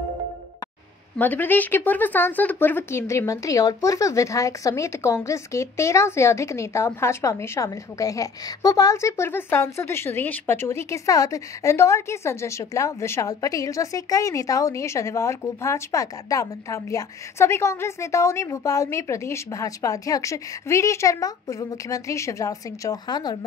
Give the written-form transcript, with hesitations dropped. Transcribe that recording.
मध्य प्रदेश के पूर्व सांसद, पूर्व केंद्रीय मंत्री और पूर्व विधायक समेत कांग्रेस के 13 से अधिक नेता भाजपा में शामिल हो गए हैं। भोपाल से पूर्व सांसद सुरेश पचौरी के साथ इंदौर के संजय शुक्ला, विशाल पटेल जैसे कई नेताओं ने शनिवार को भाजपा का दामन थाम लिया। सभी कांग्रेस नेताओं ने भोपाल में प्रदेश भाजपा अध्यक्ष वीडी शर्मा, पूर्व मुख्यमंत्री शिवराज सिंह चौहान और